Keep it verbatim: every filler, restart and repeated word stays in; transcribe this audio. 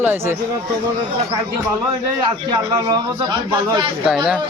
হয়েছে? তোমার কালকে ভালো হয়নি, আজকে আল্লাহর রহমতে খুব ভালো হয়েছে। তাই না?